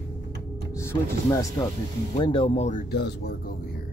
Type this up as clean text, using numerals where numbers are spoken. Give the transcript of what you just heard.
Switch is messed up, but the window motor does work over here.